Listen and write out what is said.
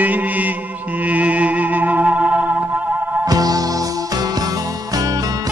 ဖြစ်။